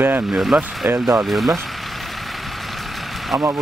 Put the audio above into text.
Beğenmiyorlar, elde alıyorlar. Ama